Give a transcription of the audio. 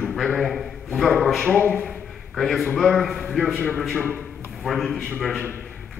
Поэтому удар прошел, конец удара, где начинаю плечо вводить еще дальше.